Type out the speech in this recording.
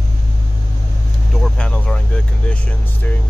Door panels are in good condition. Steering